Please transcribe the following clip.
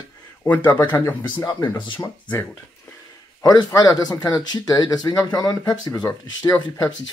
Und dabei kann ich auch ein bisschen abnehmen. Das ist schon mal sehr gut. Heute ist Freitag, das ist ein kleiner Cheat Day, deswegen habe ich mir auch noch eine Pepsi besorgt. Ich stehe auf die Pepsi.